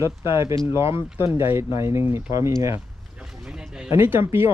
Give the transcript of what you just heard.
รถได้เป็นล้อมต้นใหญ่หน่อยนึงนี่พอมีไหมครับ เดี๋ยวผมไม่แน่ใจ อันนี้จำปี